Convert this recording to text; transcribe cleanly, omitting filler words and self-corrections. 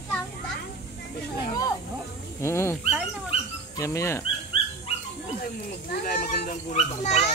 Yamaya. Ay, maggulay, magandang gulay sa katawan.